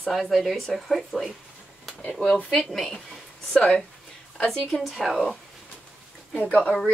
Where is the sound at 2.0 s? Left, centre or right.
Left.